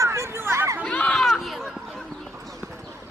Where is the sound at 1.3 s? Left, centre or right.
Centre.